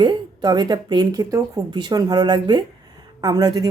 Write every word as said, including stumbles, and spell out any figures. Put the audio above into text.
তবে এটা প্লেন খেতেও খুব ভীষণ ভালো লাগবে। আমরা যদি।